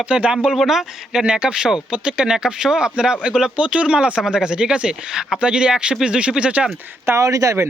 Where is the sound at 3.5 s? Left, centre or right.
Right.